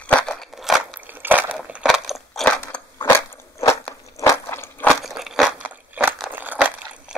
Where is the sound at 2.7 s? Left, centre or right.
Left.